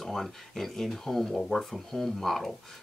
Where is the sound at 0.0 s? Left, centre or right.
Centre.